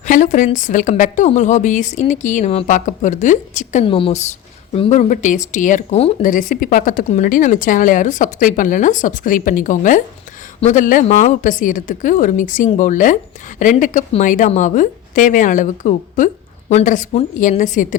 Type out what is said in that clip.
Hello friends, welcome back to Amul Hobbies. இன்றைக்கி நம்ம பார்க்க போகிறது சிக்கன் மோமோஸ். ரொம்ப ரொம்ப டேஸ்டியாக இருக்கும். இந்த ரெசிபி பார்க்கறதுக்கு முன்னாடி நம்ம சேனலை யாரும் சப்ஸ்கிரைப் பண்ணலைன்னா சப்ஸ்கிரைப் பண்ணிக்கோங்க. முதல்ல மாவு பிசையறதுக்கு ஒரு மிக்சிங் பவுலில் 2 கப் மைதா மாவு, தேவையான அளவுக்கு உப்பு, 1.5 ஸ்பூன் எண்ணெய் சேர்த்து.